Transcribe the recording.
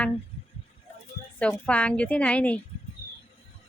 ง ส่งฟางอยู่ที่ไหนนี่?